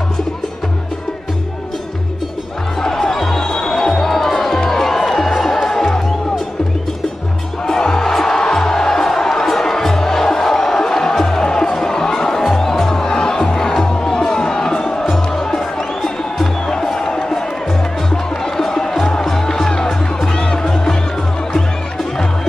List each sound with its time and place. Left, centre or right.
2.8 s music: centre
7.6 s music: left
8.1 s music: centre
14.7 s music: left
18.1 s music: centre